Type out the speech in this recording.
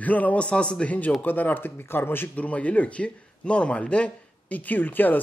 Yunan hava sahası deyince o kadar artık bir karmaşık duruma geliyor ki normalde iki ülke arasında